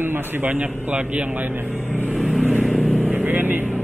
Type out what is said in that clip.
Masih banyak lagi yang lainnya. GBN nih.